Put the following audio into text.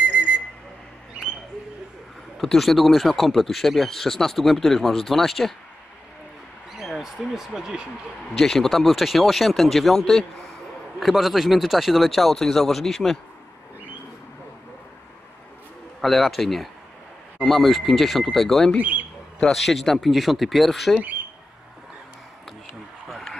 To ty już niedługo będziesz miał komplet u siebie. Z 16 gołębi to już masz z 12? Nie, z tym jest chyba 10. 10, bo tam były wcześniej 8, ten 9. Chyba że coś w międzyczasie doleciało, co nie zauważyliśmy. Ale raczej nie. No, mamy już 50 tutaj gołębi. Teraz siedzi tam 51.